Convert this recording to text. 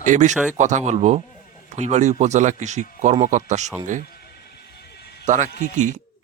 এ বিষয়ে কথা বলবো ফুলবাড়ী উপজেলা কৃষি কর্মকর্তার সঙ্গে, তারা কি কি।